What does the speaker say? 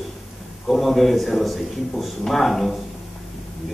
Cómo deben ser los equipos humanos.